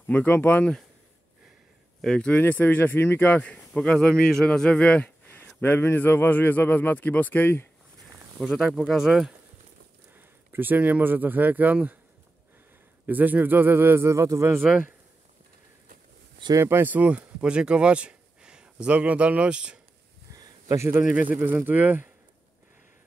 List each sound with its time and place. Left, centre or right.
0.0 s a man's voice: left
2.0 s speech: centre
2.3 s speech: left
5.3 s a man's voice: left
8.4 s speech: centre
10.1 s speech: right
13.0 s speech: right
16.6 s speech: right; by 19.8 s centre
20.2 s a sound: right
21.1 s speech: right